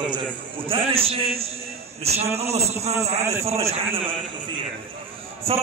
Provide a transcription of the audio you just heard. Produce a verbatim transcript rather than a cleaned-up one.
وجل، وثاني شيء مشان الله سبحانه وتعالى يفرج عنا ما نحن فيه يعني.